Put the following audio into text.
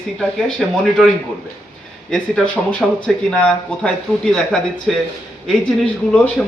এসিটাকে সে monitoring করবে, এসিটার সমস্যা হচ্ছে কিনা, কোথায় ত্রুটি দেখা দিচ্ছে, এই জিনিসগুলো সে।